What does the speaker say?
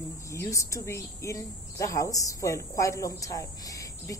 Used to be in the house for a quite long time.